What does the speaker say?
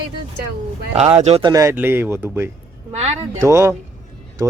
આ જો તને આજ લઈ આવ્યો દુબઈ. મારે તો.